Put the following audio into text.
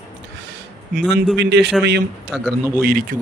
നന്ദുവിന്റെ ക്ഷമയും തകർന്നു പോയിരിക്കുക.